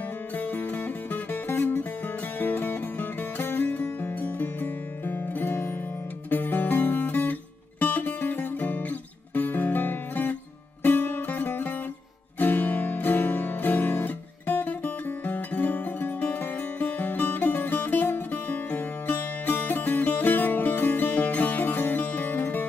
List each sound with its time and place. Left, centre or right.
0.4 s music: left